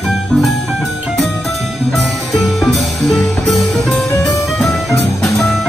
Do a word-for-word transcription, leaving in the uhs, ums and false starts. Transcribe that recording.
(no speech)